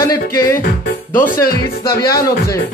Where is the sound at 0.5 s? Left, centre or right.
Left.